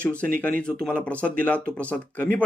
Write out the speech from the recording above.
शिवसैनिकांनी जो तुम्हाला प्रसाद दिला तो प्रसाद कमी.